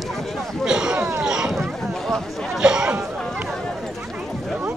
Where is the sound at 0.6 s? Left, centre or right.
Centre.